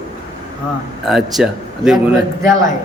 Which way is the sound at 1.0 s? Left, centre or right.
Centre.